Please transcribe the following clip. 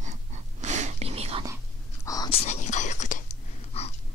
耳がね、常に痒くて。